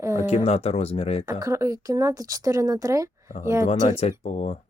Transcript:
А кімната розміру яка? Кімната 4 на 3. Ага, 12 по.